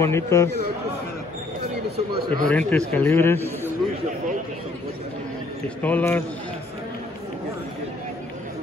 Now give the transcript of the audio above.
Bonitas, diferentes calibres, pistolas.